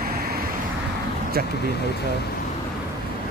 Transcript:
Jacobin Hotel.